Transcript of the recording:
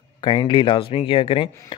Kindly लाजमी किया करें।